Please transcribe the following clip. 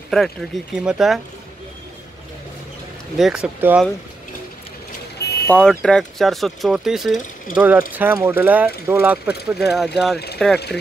Tractor की कीमत है। देख सकते हो आप, power track 434 2006 model है, 2,55,000 ट्रैक्टर।